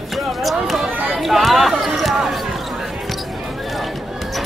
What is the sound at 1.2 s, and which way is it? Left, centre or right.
Basketball bounce, centre.